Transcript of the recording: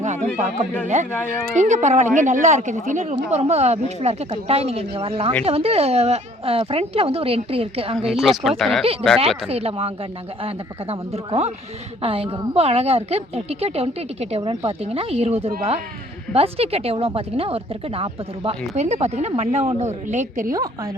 அதுவும் பார்க்க முடியல. இங்கே பரவாயில்ல, இங்கே நல்லா இருக்குது. இந்த சீனரி ரொம்ப ரொம்ப பியூட்டிஃபுல்லாக இருக்குது. கட்டாயம் நீங்கள் இங்கே வரலாம். இங்கே வந்து ஃப்ரண்ட்டில் வந்து ஒரு என்ட்ரி இருக்குது. அங்கே இல்லை, க்ளோஸ் பண்ணிட்டு இந்த பேக் சைடில் வாங்கன்னாங்க. அந்த பக்கம் தான் வந்திருக்கோம். இங்கே ரொம்ப அழகாக இருக்குது. Ticket, entry ticket எவ்வளோன்னு பார்த்தீங்கன்னா 20 ரூபா. பஸ் டிக்கெட் எவ்வளோ பார்த்தீங்கன்னா ஒருத்தருக்கு 40 ரூபா. இப்போ இருந்து பார்த்தீங்கன்னா மன்னவனூர் லேக் தெரியும்.